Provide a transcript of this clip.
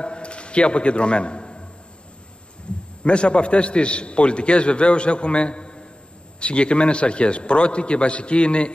Και αποκεντρωμένα. Μέσα από αυτές τις πολιτικές βεβαίως έχουμε συγκεκριμένες αρχές. Πρώτη και βασική είναι